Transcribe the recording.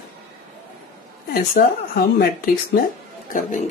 ऐसा हम मैट्रिक्स में कर देंगे।